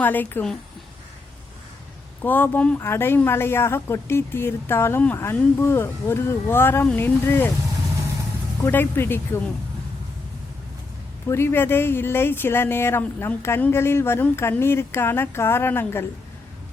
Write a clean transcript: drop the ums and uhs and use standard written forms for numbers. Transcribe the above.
அலைக்கும். கோபம் அடைமழையாக கொட்டி தீர்த்தாலும் அன்பு ஒரு ஓரம் நின்று குடைபிடிக்கும். புரிவதே இல்லை சில நேரம் நம் கண்களில் வரும் கண்ணீருக்கான காரணங்கள்.